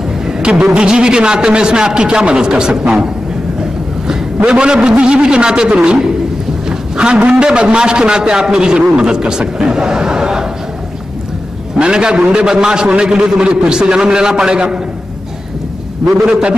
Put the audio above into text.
कि बुद्धिजीवी के नाते मैं इसमें आपकी क्या मदद कर सकता हूं? वे बोले, बुद्धिजीवी के नाते तो नहीं, हां गुंडे बदमाश के नाते आप मेरी जरूर मदद कर सकते हैं। मैंने कहा, गुंडे बदमाश होने के लिए तो मुझे फिर से जन्म लेना पड़ेगा। वे बोले, तभी।